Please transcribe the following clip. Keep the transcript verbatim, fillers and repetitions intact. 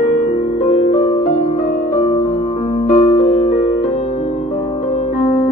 (no speech)